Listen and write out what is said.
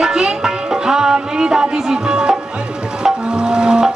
देखिए, हाँ मेरी दादी जी।